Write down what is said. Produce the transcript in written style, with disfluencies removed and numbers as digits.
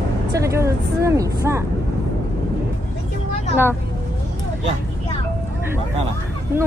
这个就是自热米饭。那。呀，晚饭了。